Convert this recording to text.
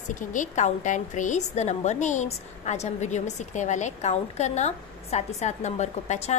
सीखेंगे count and trace the number names. आज हम वीडियो में सीखने वाले हैं काउंट करना, साथ ही साथ नंबर को पहचान।